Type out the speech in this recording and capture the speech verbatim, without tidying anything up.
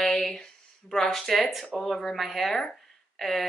I brushed it all over my hair. Uh,